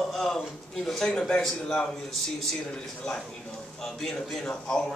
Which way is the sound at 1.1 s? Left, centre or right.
Centre.